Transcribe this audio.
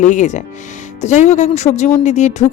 লেগে যায়। তো যাই হোক, এখন সবজি মন্ডি দিয়ে।